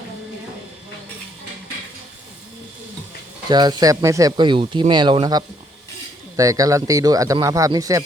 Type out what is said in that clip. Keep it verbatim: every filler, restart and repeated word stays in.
จะแซ่บไม่แซ่บก็อยู่ที่แม่เรานะครับ แต่การันตีโดยอาตมาภาพนี่แซ่บ